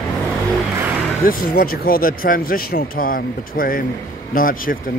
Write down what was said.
This is what you call the transitional time between night shift and